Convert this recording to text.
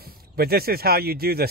But this is how you do the